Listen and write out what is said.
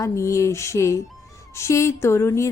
নিয়ে এসে সেই তরুণীর।